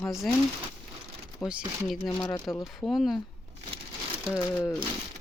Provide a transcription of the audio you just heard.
Магазин. Ось їхні номера телефони.